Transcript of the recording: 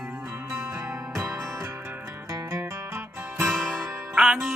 兄。